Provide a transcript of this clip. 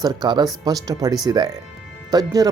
ಸರ್ಕಾರ ಸ್ಪಷ್ಟಪಡಿಸಿದೆ. ತಜ್ಞರ.